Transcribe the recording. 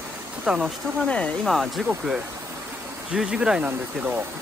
ちょっと人がね、今時刻10時ぐらいなんですけど、